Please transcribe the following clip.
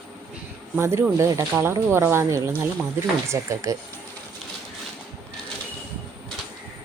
മധുരമുണ്ട് കേട്ടോ, കളറ് കുറവാന്നേ ഉള്ളൂ, നല്ല മധുരമുണ്ട് ചക്കക്ക്.